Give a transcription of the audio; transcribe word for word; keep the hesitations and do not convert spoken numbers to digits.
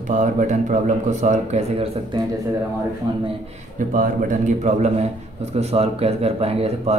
Power button problem को solve कैसे कर सकते हैं। जैसे अगर हमारे फ़ोन में जो पावर बटन की प्रॉब्लम है उसको सॉल्व कैसे कर पाएंगे। जैसे पावर।